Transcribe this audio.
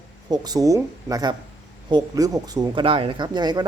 6 สูงนะครับ6หรือ 6 สูงก็ได้นะครับ ยังไงก็